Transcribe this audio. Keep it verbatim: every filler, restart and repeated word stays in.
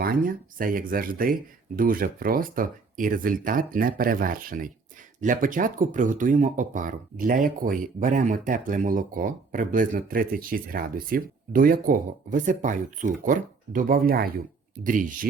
Все як завжди, дуже просто і результат неперевершений. Для початку приготуємо опару, для якої беремо тепле молоко приблизно тридцять шість градусів, до якого висипаю цукор, додаю дріжджі.